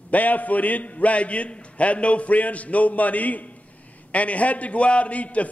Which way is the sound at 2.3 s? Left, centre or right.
Left.